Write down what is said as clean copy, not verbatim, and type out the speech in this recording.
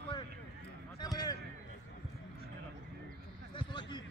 Evo je!